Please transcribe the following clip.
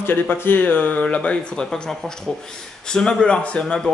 Il y a des papiers là-bas, il faudrait pas que je m'approche trop. Ce meuble-là, c'est un meuble.